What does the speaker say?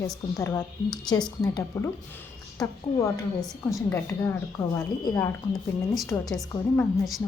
చేసుకున్న తర్వాత చేసుకునేటప్పుడు తక్కువ వాటర్ వేసి కొంచెం గట్టిగా ఆడుకోవాలి. ఇలా ఆడుకున్న పిండిని స్టోర్ చేసుకొని మనకు నచ్చిన.